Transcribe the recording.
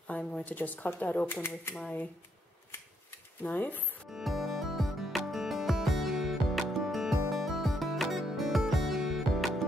I'm going to just cut that open with my knife.